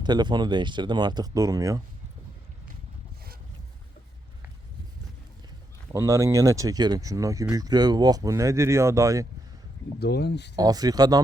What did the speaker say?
Telefonu değiştirdim, artık durmuyor. Onların gene çekerim. Şundaki büyüklüğe bir bak, bu nedir ya dayı? Doğan işte. Afrika'dan.